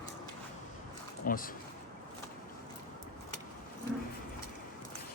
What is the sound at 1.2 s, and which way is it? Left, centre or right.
Speech, left.